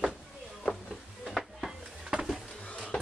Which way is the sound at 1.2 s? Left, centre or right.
Centre.